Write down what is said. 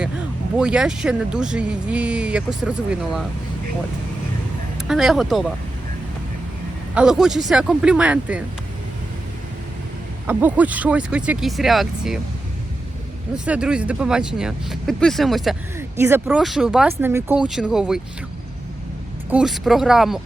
Бо я ще не дуже її якось розвинула. От. Але я готова. Але хочеться компліменти. Або хоч щось, хоч якісь реакції. Ну все, друзі, до побачення. Підписуємося. І запрошую вас на мій коучинговий курс, програму.